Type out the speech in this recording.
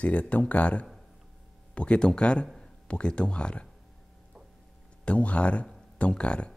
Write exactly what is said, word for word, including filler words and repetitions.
Seria tão cara. Por que tão cara? Porque tão rara. Tão rara, tão cara.